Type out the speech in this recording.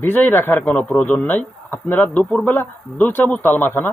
ভিজাই রাখার কোনো প্রয়োজন নাই। আপনারা দুপুরবেলা 2 চামচ তালমাখানা।